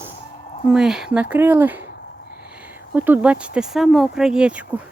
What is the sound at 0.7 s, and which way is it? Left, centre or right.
Speech, centre.